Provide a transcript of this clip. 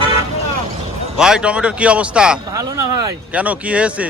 ভাই, টমেটোর কি অবস্থা? ভালো না ভাই। কেন, কি হয়েছে?